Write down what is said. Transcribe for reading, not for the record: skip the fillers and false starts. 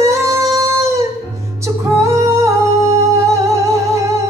To cry.